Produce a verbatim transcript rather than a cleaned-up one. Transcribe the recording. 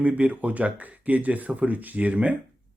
yirmi bir Ocak gece sıfır üç yirmi.